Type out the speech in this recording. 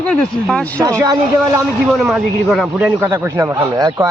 500। 400 আনিতে পারলে আমি জীবনে মাছ বিক্রি করলাম, ফুটানি কথা কইস না আমার সামনে।